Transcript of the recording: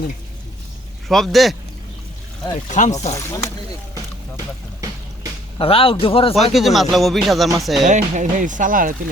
সব দে। খামসা রাউক দে পরে। কয় কেজি মাছ লাগবো 20,000 মাছে? এই সালা।